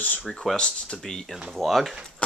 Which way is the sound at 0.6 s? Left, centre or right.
Centre.